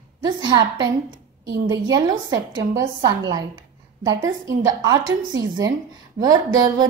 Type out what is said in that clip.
This happened in the yellow September sunlight, that is in the autumn season where there were